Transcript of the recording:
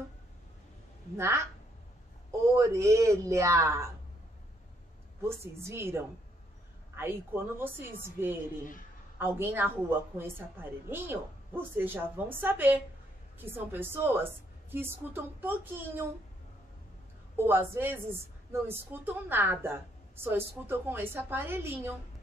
Na orelha. Vocês viram? Aí, quando vocês verem alguém na rua com esse aparelhinho, vocês já vão saber que são pessoas que escutam pouquinho. Ou às vezes não escutam nada, só escutam com esse aparelhinho.